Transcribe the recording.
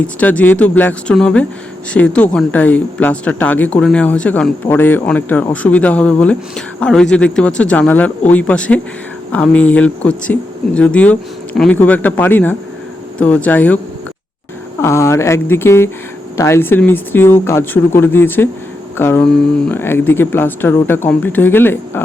নিচটা যেহেতু ব্ল্যাকস্টোন হবে সেহেতু ওখানটায় প্লাস্টারটা আগে করে নেওয়া হয়েছে, কারণ পরে অনেকটা অসুবিধা হবে বলে। আর ওই যে দেখতে পাচ্ছ জানালার ওই পাশে আমি হেল্প করছি, যদিও আমি খুব একটা পারি না, তো যাই হোক। আর একদিকে টাইলসের মিস্ত্রিও কাজ শুরু করে দিয়েছে, কারণ একদিকে প্লাস্টার ওটা কমপ্লিট হয়ে গেলে।